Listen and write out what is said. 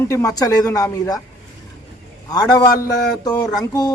మచ్చ లేదు నా మీద. ఆడవాళ్ళతో రంకు.